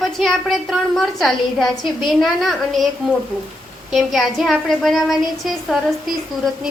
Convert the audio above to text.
પછી આપણે 3 મરચાં લીધા છે, 2 નાના અને 1 મોટું, કેમ કે આજે આપણે બનાવવાની છે સરસથી સુરતની.